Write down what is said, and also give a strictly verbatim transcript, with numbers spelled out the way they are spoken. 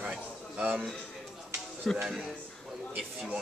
Right. Um. So then, if you want.